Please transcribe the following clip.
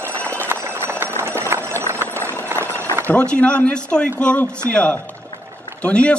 Proti nám nestojí korupcia. To nie.